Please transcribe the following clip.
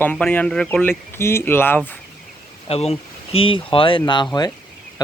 কোম্পানির আন্ডারে করলে কি লাভ এবং কি হয় না হয়।